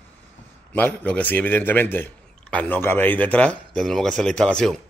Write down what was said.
¿Vale? Lo que sí, evidentemente, al no caber ahí detrás, tendremos que hacer la instalación.